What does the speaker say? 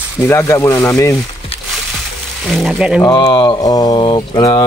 Nilaga muna namin. Nilaga namin. Oo, oh, kanang.